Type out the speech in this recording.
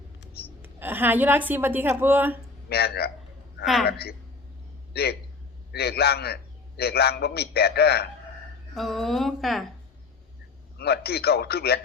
หาอยู่หลัก 10 สวัสดีค่ะปู่ แม่นล่ะ ค่ะ หาหลัก 10 เลขล่างน่ะ เลขล่างบ่มี 8 เด้อ โอ้ ค่ะ งวดที่ 91